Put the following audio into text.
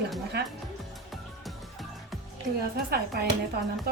หลังนะคะ เกลือถ้าใส่ไปในตอนน้ำต้ม